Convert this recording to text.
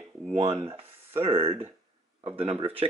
1/3 of the number of chickens.